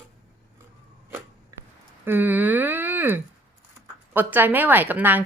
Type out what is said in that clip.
อดใจไม่ไหวกับนาง